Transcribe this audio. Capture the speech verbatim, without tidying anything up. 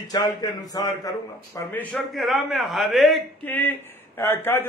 चाल के अनुसार करूंगा। परमेश्वर कह रहा मैं हर एक की का जो।